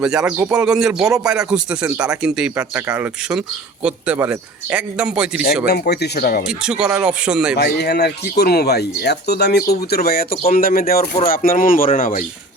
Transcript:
যারা গোপালগঞ্জের বড় পায়রা খুঁজতেছেন তারা কিন্তু এই পেয়ারটা কালেকশন করতে পারেন। একদম 3500 ভাই। একদম 3500 টাকা ভাই। কিচ্ছু করার অপশন নাই ভাই। ভাই এখানে আর কি করবো ভাই, এত দামি কবুতর ভাই, এত কম দামে দেওয়ার পর আপনার মন ভরে না ভাই।